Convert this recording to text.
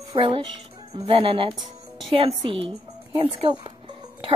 Frillish, Venonat, Chansey, Handscope,